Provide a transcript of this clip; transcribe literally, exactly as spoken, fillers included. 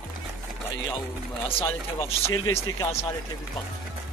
Vay yavrum vay, asalete bak, şu Selbest'teki asalete bir bak.